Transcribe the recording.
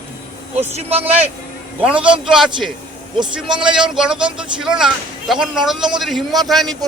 পশ্চিমবাংলায় গণতন্ত্র আছে। পশ্চিমবাংলায় যখন গণতন্ত্র ছিল না তখন নরেন্দ্র মোদীর হিম্মত হয়নি।